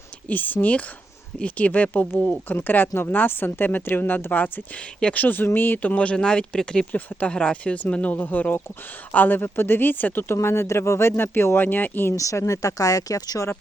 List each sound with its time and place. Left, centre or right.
0.3 s speech: left
4.8 s speech: centre
5.2 s speech: left; by 6.8 s centre
6.9 s speech: left
10.3 s speech: left
12.1 s speech: left